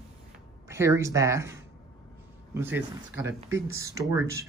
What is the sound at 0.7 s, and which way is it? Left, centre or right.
Speech, centre.